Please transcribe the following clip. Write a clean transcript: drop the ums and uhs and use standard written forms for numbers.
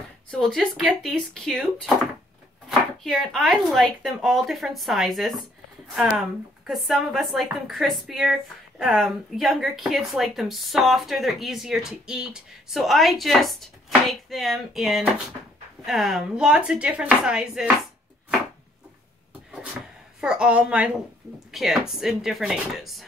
So we'll just get these cubed here, and I like them all different sizes because some of us like them crispier. Younger kids like them softer, they're easier to eat. So I just make them in lots of different sizes for all my kids in different ages.